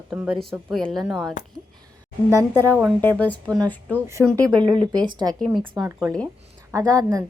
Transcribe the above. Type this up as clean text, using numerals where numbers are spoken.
ಕೊತ್ತಂಬರಿ ಸೊಪ್ಪು ಎಲ್ಲನೂ ಹಾಕಿ, ನಂತರ 1 ಟೇಬಲ್ ಸ್ಪೂನಷ್ಟು ಶುಂಠಿ ಬೆಳ್ಳುಳ್ಳಿ ಪೇಸ್ಟ್ ಹಾಕಿ ಮಿಕ್ಸ್ ಮಾಡ್ಕೊಳ್ಳಿ. ಅದಾದ ನಂತರ.